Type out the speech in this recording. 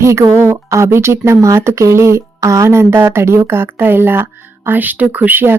ಹೀಗೋ ಅಭಿಜಿತ್ನ ಮಾತು ಕೇಳಿ ಆನಂದ ತಡೆಯೋಕಾಗ್ತಾ ಇಲ್ಲ, ಅಷ್ಟು ಖುಷಿ.